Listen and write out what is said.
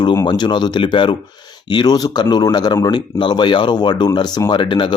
మంజునాథ్ తెలిపారు. ఈరోజు కర్నూలు నగరంలోని 46వ వార్డు నరసింహారెడ్డి నగర్.